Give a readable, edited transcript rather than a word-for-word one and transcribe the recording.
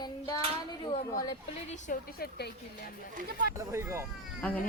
എന്താണ് രൂപ മോളെ, എപ്പോഴും ഷോട്ട് സെറ്റ് ആയിട്ടില്ല. അങ്ങനെ.